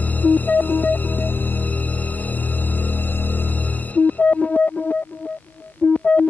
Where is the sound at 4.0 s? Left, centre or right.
Left.